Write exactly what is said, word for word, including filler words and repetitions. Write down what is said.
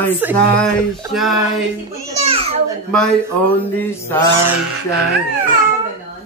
My sunshine, my only sunshine.